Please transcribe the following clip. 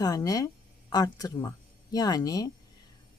Tane arttırma. Yani.